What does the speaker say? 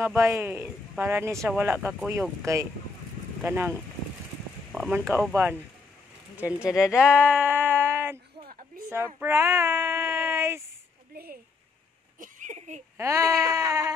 Bay, para ni sa wala ka kuyog kay kanang wa man kauban. Chan chadadan. Surprise! Ah!